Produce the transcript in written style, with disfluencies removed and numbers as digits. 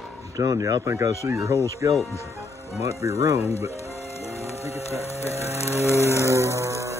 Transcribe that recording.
I'm telling you, I think I see your whole skeleton. I might be wrong, but... No, I think it's that thicker.